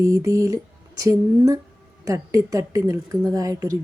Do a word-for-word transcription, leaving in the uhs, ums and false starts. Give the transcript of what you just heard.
രീതിയിൽ ചെന്ന് തട്ടി തട്ടി നിൽക്കുന്നതായിട്ടൊരു.